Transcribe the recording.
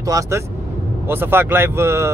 Astăzi o să fac live.